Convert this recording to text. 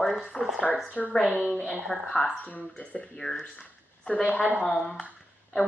It starts to rain and her costume disappears. So they head home. And